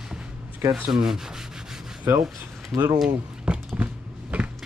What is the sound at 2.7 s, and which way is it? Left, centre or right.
Speech, centre.